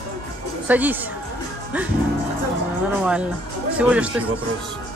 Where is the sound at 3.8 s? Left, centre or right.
Centre.